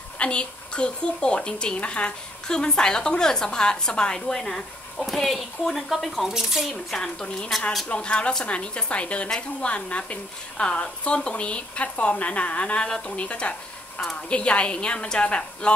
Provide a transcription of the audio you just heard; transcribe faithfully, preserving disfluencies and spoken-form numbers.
อันนี้คือคู่โปรดจริงๆนะคะ คือมันใส่แล้วต้องเดินสบายสบายด้วยนะ โอเค อีกคู่นึงก็เป็นของวิงซี่เหมือนกันตัวนี้นะคะ รองเท้าลักษณะนี้จะใส่เดินได้ทั้งวันนะ เป็น ส้นตรงนี้แพลตฟอร์มหนาๆนะ แล้วตรงนี้ก็จะ ใหญ่ๆอย่างเงี้ย มันจะแบบ